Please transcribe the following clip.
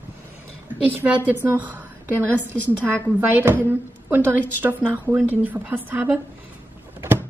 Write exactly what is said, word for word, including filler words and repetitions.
Ich werde jetzt noch den restlichen Tag weiterhin Unterrichtsstoff nachholen, den ich verpasst habe.